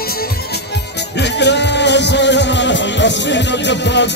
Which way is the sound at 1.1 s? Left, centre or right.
Left.